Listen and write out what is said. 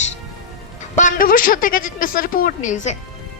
পাণ্ডবের সাথে কাজে রিপোর্ট নিউজে।